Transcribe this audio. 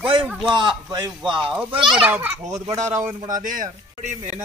भाई वाह भाई वाह, भाई बड़ा बहुत बड़ा रावण बना दिया यार, बड़ी मेहनत।